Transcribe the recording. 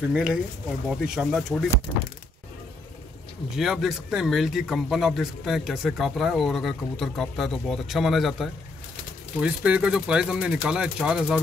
Female है और बहुत ही शानदार छोटी सी फीमेल है। ये आप देख सकते हैं मेल की कंपन आप देख सकते हैं कैसे काँप रहा है, और अगर कबूतर कांपता है तो बहुत अच्छा माना जाता है। तो इस पेयर का जो प्राइस हमने निकाला है 4000।